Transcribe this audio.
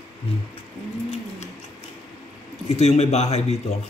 Ito yung may bahay dito.